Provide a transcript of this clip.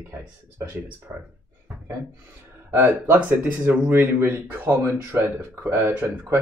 The case, especially if it's pro. Okay. Like I said, this is a really, really common trend of questions.